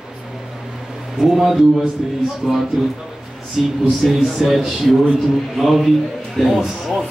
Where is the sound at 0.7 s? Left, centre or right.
Centre.